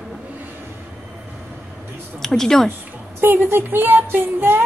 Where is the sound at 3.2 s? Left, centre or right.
Right.